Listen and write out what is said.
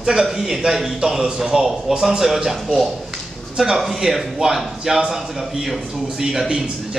这个 P 点在移动的时候，我上次有讲过，这个 PF1 加上这个 PF2 是一个定值，叫。